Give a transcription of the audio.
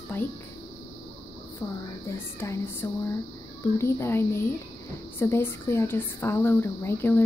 Spike for this dinosaur bootie that I made. So basically I just followed a regular